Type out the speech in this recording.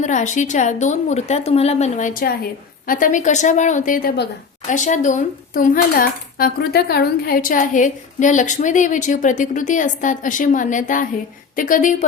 राशीच्या दोन मूर्त्या तुम्हाला बनवायच्या आहेत. आता मी कशा बनवते त्या बघा. अशा दोन तुम्हाला आकृत्या काढून घ्यायच्या आहेत, ज्या लक्ष्मी देवीची प्रतिकृती असतात अशी मान्यता आहे. ते कधी.